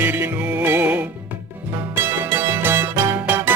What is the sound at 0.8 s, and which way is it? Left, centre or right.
Music, centre.